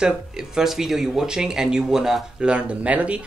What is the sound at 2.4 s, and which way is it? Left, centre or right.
Speech, right.